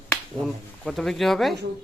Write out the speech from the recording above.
কত বিক্রি হবে?